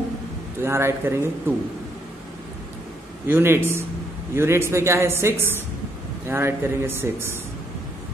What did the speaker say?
तो यहाँ राइट करेंगे 2। यूनिट्स, यूनिट्स पे क्या है 6, यहाँ राइट करेंगे 6।